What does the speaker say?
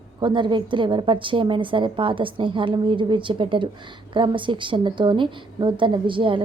కొందరు వ్యక్తులు ఎవరు పరిచయమైనా సరే పాత స్నేహాలను వీరు విడిచిపెట్టరు. క్రమశిక్షణతోని నూతన విజయాలు.